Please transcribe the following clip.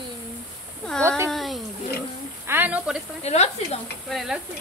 Ay, Dios. Ah, no, por esto. El óxido. Por el óxido.